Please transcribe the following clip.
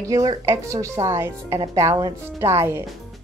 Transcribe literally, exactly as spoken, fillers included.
Regular exercise and a balanced diet.